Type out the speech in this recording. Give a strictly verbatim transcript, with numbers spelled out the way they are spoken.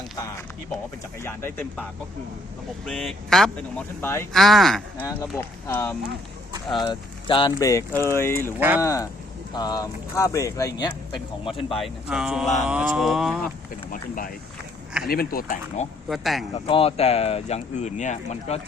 ต่างๆ ที่บอกว่าเป็นจักรยานได้เต็มปากก็คือระบบเบรก ครับ เป็นของ mountain bike อ่า นะระบบอ่าเอ่อจานเบรกเอยหรือว่าอ่าผ้าเบรกอะไรอย่างเงี้ยเป็นของ mountain bike นะ อ๋อ ช่วงล่างและโช้คนะครับเป็นของ mountain bike อันนี้เป็นตัวแต่งเนาะ ตัวแต่ง แล้วก็แต่อย่างอื่นเนี่ยมันก็